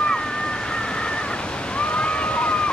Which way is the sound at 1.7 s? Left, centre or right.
Left.